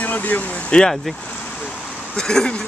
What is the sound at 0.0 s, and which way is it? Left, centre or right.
Speech, left.